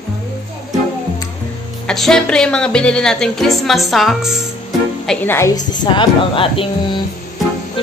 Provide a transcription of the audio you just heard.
At syempre, yung mga binili natin Christmas socks ay inaayos ni Sab ang ating